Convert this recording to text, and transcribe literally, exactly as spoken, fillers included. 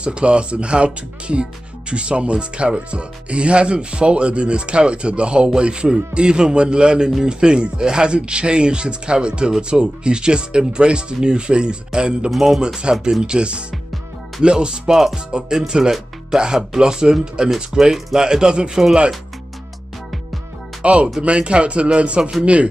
Masterclass in how to keep to someone's character. He hasn't faltered in his character the whole way through, even when learning new things. It hasn't changed his character at all. He's just embraced the new things, and the moments have been just little sparks of intellect that have blossomed, and it's great. Like, it doesn't feel like, oh, the main character learned something new.